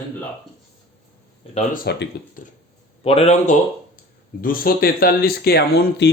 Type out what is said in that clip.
লাভ। এটা হলো সঠিক উত্তর। পরের অঙ্ক, 243কে এমন তিন